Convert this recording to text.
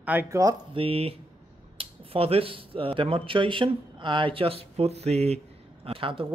I got the, for this demonstration, I just put the counterweight.